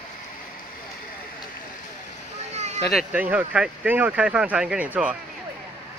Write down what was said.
那对，等以后开放才能跟你坐。